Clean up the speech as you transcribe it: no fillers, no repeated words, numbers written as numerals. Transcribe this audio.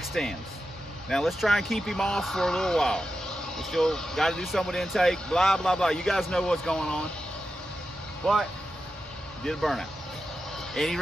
Stands. Now let's try and keep him off for a little while. We still got to do something with intake, blah, blah, blah. You guys know what's going on. But did a burnout. And he